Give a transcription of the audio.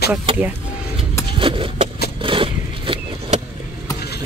Có tia.